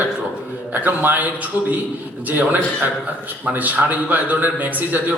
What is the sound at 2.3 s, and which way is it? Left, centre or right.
Speech, right.